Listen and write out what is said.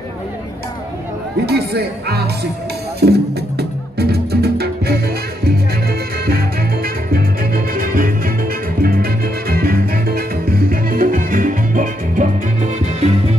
Y dice así.